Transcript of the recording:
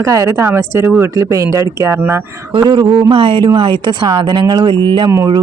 കയറി താമസിച്ചൊരു വീട്ടിൽ പെയിന്റ് അടിക്കാറുന്ന ഒരു റൂമായാലും ആദ്യത്തെ സാധനങ്ങളും എല്ലാം.